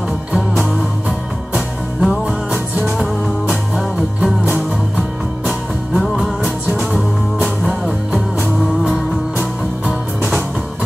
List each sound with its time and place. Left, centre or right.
1.5 s music: centre
5.9 s music: centre
7.4 s music: centre